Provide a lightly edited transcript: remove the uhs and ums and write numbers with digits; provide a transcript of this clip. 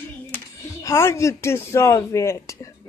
How you deserve it.